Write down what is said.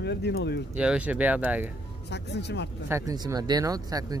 Denovda yuribdi. Yo, o'sha bu yoqdagi. 8-marta. 8-mart. Denov 8.